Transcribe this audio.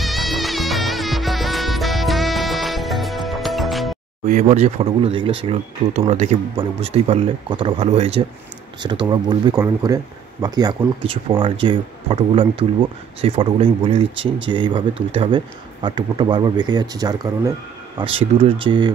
তো এবার যে ফটোগুলো দেখলে সেগুলো তো তোমরা দেখে মানে বুঝতেই পারলে কতটা ভালো হয়েছে, তো সেটা তোমরা বলবে কমেন্ট করে। বাকি এখন কিছু যে ফটোগুলো আমি তুলবো সেই ফটোগুলো আমি বলে দিচ্ছি যে এইভাবে তুলতে হবে। আর টোপরটা বারবার বেঁকে যাচ্ছে যার কারণে, আর সিঁদুরের যে